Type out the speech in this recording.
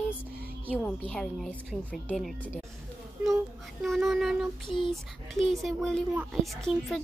You won't be having ice cream for dinner today. No, no, no, no, no, please, please, I really want ice cream for